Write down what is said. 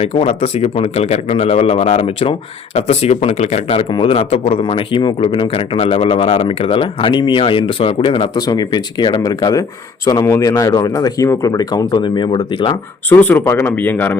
ரத்த சிகப்பணுக்கள் கரெக்டான லெவலில் வர ஆரம்பிச்சிடும். ரத்த சிகப்பணுக்கள் கரெக்டாக இருக்கும்போது ரத்த புரதமான ஹீமோகுளோபினும் கரெக்டான லெவலில் வர ஆரம்பிக்கிறதால அனிமியா என்று சொல்லக்கூடிய அந்த ரத்த சோகை பேச்சுக்கு இடம் இருக்காது. ஸோ நம்ம வந்து என்ன ஆகிடும் அப்படின்னா அந்த ஹீமோகுளோபினுடைய கவுண்ட் வந்து மேம்படுத்திக்கலாம். சுறுசுறுப்பாக நம்ம இயங்க ஆரம்பிச்சிடும்.